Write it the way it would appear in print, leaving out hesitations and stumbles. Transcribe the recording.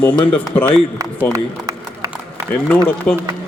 Moment of pride for me. എന്നോടൊപ്പം.